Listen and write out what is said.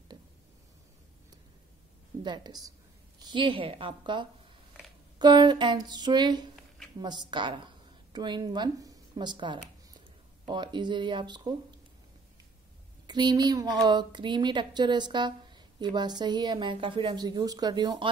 That is, ये है आपका curl and swirl mascara, 2 in 1 mascara। और इजीली आप इसको क्रीमी टेक्सचर है इसका, ये बात सही है, मैं काफ़ी टाइम से यूज़ कर रही हूँ। और।